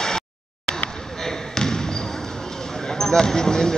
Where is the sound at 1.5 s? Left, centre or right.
Centre.